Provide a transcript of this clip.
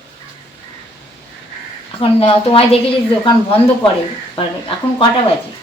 এখন তোমায় দেখে যদি দোকান বন্ধ করে, এখন কটা বাজে?